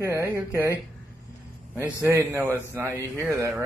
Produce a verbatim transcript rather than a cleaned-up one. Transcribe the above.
Okay, okay. They say no, it's not. You hear that, right?